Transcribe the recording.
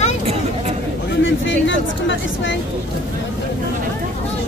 Come in, Finn, Nance, come back this way.